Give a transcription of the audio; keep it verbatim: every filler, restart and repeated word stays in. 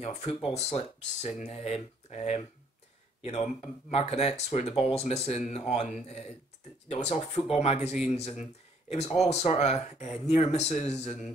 You know, football slips and um, um, you know, Marconets where the ball's missing on, uh, you know, it's all football magazines, and it was all sort of uh, near misses and.